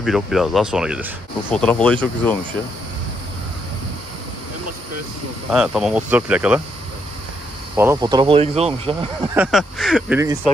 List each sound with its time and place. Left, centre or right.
0.0 s speech: centre
5.5 s speech: centre
7.7 s speech: centre
9.3 s speech: centre